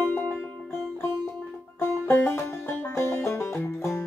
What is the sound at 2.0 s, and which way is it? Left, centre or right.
Banjo, left.